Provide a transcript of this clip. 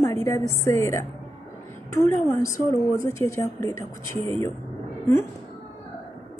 Malira biseera. Tuula wansi olowooze ki ekyakuleeta ku kyeyo.